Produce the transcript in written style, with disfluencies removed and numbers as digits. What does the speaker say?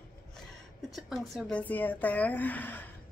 The chipmunks are busy out there.